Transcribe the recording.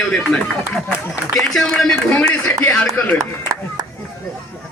येऊ देत नाही. त्याच्यामुळे मी घोंगडीसाठी अडकलोय.